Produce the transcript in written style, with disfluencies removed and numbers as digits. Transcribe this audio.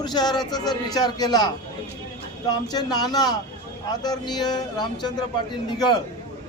शहराचा जर विचार केला तर आमचे नाना आदरणीय रामचंद्र पाटील निगळ.